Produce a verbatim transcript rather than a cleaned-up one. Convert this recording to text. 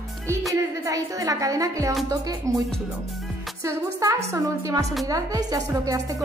Y tiene el detallito de la cadena que le da un toque muy chulo. Si os gusta, son últimas unidades, ya solo queda este color.